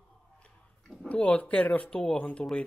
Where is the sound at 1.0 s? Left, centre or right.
Left.